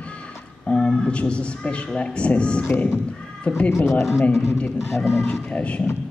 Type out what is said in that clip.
which was a special access scheme for people like me who didn't have an education.